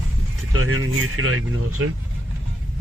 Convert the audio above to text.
Kütahya'nın Yeşilay binası.